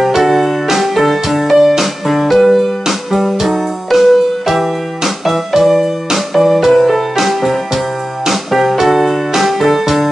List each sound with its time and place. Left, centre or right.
0.0 s keyboard: centre
1.6 s music: centre